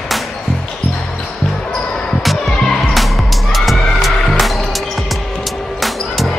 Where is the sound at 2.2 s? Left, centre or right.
Centre.